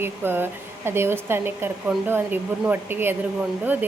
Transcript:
ದೇವಸ್ಥಾನಕ್ಕೆ ಕರ್ಕೊಂಡು, ಅಂದ್ರೆ ಇಬ್ಬರನ್ನೂ ಒಟ್ಟಿಗೆ ಎದುರುಗೊಂಡು.